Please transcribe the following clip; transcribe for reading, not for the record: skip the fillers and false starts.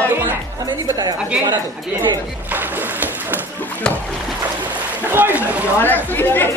हमें नहीं बताया। दोबारा तो।